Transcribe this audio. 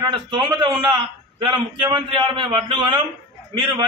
స్తోమత ఉన్నా ఇవాళ ముఖ్యమంత్రి గారు మేము వడ్లు కొనం, మీరు.